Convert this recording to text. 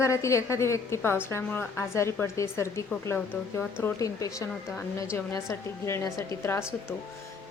घरातील एखादी व्यक्ती पावसाळ्यामुळं आजारी पडते, सर्दी खोकला होतो किंवा थ्रोट इन्फेक्शन होतं, अन्न जेवण्यासाठी गिळण्यासाठी त्रास होतो.